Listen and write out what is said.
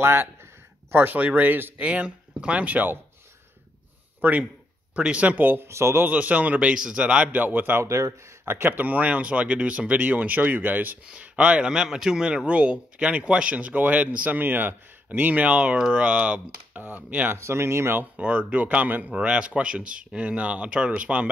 Flat, partially raised, and clamshell. Pretty simple. So those are cylinder bases that I've dealt with out there. I kept them around so I could do some video and show you guys. All right, I'm at my 2-minute rule. If you got any questions, go ahead and send me an email or send me an email or do a comment or ask questions, and I'll try to respond back.